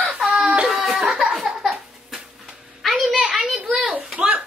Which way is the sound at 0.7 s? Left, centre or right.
Centre.